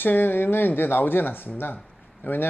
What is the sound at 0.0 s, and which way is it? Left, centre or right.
A man's voice, left.